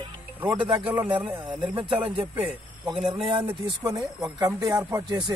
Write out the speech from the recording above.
Road దగ్గరలో నిర్మించాలని చెప్పి ఒక నిర్ణయాన్ని తీసుకుని ఒక కమిటీ ఏర్పాటు చేసి.